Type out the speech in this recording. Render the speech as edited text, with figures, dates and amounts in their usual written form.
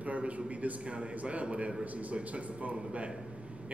Coverage will be discounted. He's like, oh, whatever. So he chucks the phone in the back.